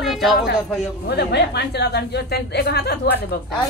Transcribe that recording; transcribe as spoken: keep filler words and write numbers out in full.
जाओ उधर भैया। वो तो भैया पानी चलाता हम जो एक हाथ धोआ दे बाबू।